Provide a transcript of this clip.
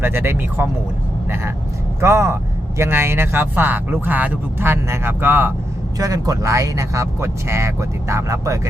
เราจะได้มีข้อมูลนะฮะก็ยังไงนะครับฝากลูกค้าทุกๆท่านนะครับ ก็ช่วยกันกดไลค์นะครับ กดแชร์ กดติดตามแล้วเปิดกระ